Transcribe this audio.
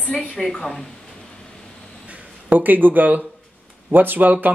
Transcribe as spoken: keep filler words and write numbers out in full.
Herzlich willkommen. Okay, Google, what's welcome?